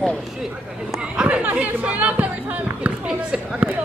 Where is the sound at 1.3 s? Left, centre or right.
Right.